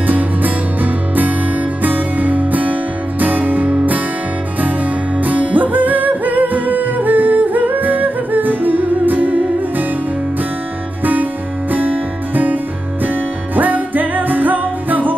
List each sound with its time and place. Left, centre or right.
0.0 s music: right
5.2 s music: right
11.7 s music: right
13.6 s music: right